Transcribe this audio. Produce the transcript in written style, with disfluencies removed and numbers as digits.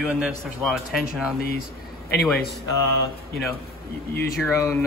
Doing this, there's a lot of tension on these. Anyways, you know, use your own.